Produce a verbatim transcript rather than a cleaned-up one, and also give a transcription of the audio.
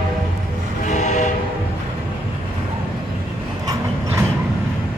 (no speech)